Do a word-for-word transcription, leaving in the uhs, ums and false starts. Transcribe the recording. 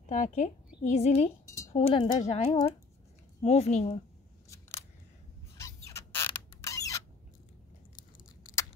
ताकि इजीली फूल अंदर जाएं और मूव नहीं हो।